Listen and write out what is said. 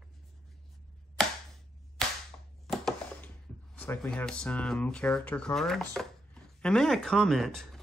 Looks like we have some character cards. And may I comment